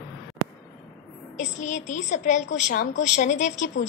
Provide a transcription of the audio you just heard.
इसलिए 30 अप्रैल को शाम को शनिदेव की पूजा।